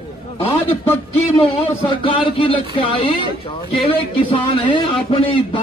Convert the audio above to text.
आज पक्की मोहर सरकार की लग के आई कि वे किसान हैं अपनी।